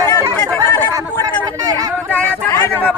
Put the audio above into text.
जायचं.